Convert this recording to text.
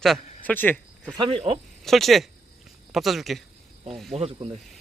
자, 설치해. 저 3일 어? 설치해. 밥 사줄게. 어, 뭐 사줄 건데?